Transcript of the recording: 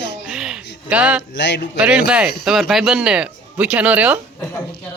કા? લાઈન ઉપર. પ્રવીણભાઈ, તમારા ભાઈબંધને ભૂખ્યા ન રહ્યો.